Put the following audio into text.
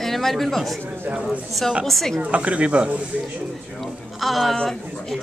And it might have been both. So we'll see. How could it be both?